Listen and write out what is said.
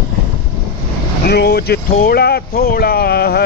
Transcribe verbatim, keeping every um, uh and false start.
रोज थोड़ा थोड़ा।